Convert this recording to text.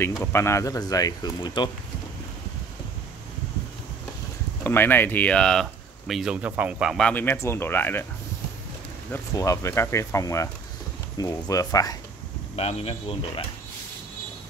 Tính của Pana rất là dày, khử mùi tốt. Con máy này thì mình dùng cho phòng khoảng 30 mét vuông đổ lại đấy. Rất phù hợp với các cái phòng ngủ vừa phải, 30 mét vuông đổ lại.